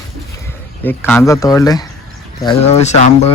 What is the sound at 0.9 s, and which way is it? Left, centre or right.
Speech, centre.